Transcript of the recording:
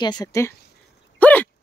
कह सकते हैं।